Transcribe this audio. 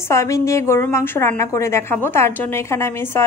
Soybean দিয়ে গরুর মাংস রান্না করে দেখাবো। তার জন্য এখানে আমি